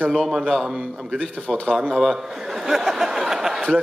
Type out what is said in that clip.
Herr Lohmann da am Gedichte vortragen, aber vielleicht.